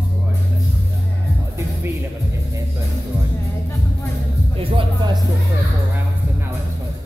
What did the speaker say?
Alright, I do feel it when I get hit, but it's alright. Yeah, it was right the first 3 or 4 rounds, but now it's like.